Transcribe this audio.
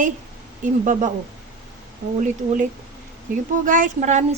Imbabao. Ulit-ulit. Sige po guys, maraming